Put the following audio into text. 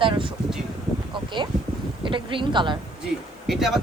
1300। জি। ওকে, এটা green colour. জি, এটা আবার।